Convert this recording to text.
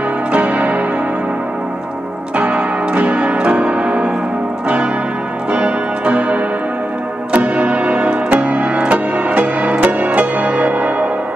(no speech)